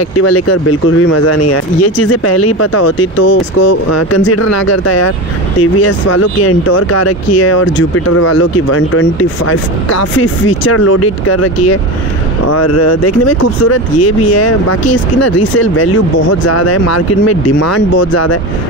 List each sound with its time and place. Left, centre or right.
0.2 s speech: left
4.2 s speech: left
15.5 s speech: left
16.3 s speech: left